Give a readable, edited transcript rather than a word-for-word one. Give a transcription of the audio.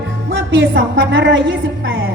เมื่อปี 2528